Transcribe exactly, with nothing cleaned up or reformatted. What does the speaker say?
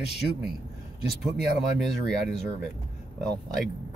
Just shoot me. Just put me out of my misery. I deserve it. Well, I